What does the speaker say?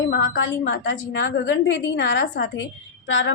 મહાકાલી માતાજીના ગગનભેદી નારા સાથે પ્રારંભ.